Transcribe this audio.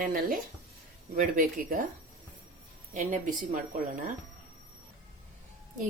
ಎಣ್ಣೆಯಲ್ಲಿ ಬಿಡಬೇಕೀಗ. ಎಣ್ಣೆ ಬಿಸಿ ಮಾಡ್ಕೊಳ್ಳೋಣ.